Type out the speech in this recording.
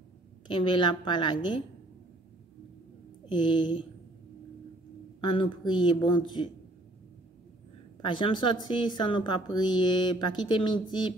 Kenbe la pa lage. E an nou priye Bondye. Pa janm sòti san nou pa priye, pa kite midi.